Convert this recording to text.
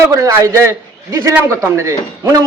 করে আই যে দিছিলাম কত আপনারে মনে।